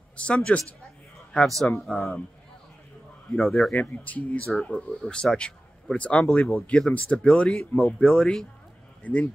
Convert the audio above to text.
Some just have some, you know, they're amputees or such, but it's unbelievable. Give them stability, mobility, and then